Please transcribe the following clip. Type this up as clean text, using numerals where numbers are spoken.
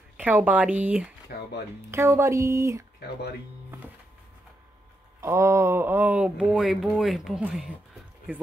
Cow body. Cow body. Cow body. Cow body. Oh, oh, boy, boy, boy. He's